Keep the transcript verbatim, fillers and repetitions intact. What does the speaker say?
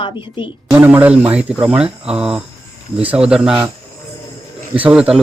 આવી હતી. મને મળેલ માહિતી પ્રમાણે અ, વિસાવદરના વિસાવદર તાલુકા.